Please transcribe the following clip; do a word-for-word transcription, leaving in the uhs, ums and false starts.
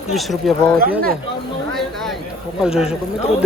વીસ રૂપિયા ભાવ થયા છે. વકલ જોઈ શકો મિત્રો.